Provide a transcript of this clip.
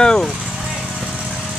Go.